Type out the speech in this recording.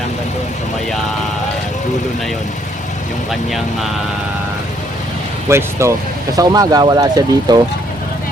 Hanggang doon sa may dulo na yon yung kanyang pwesto. So, sa umaga wala siya dito.